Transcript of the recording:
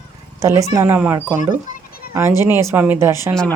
ತಲೆ ಸ್ನಾನ ಮಾಡಿಕೊಂಡು ಆಂಜನೇಯ ಸ್ವಾಮಿ ದರ್ಶನ.